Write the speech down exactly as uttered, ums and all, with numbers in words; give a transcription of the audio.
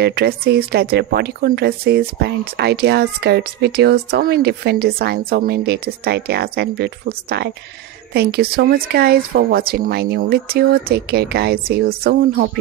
Dresses, leather bodycon dresses, pants ideas, skirts videos, so many different designs, so many latest ideas and beautiful style. Thank you so much guys for watching my new video. Take care guys, see you soon. Hope you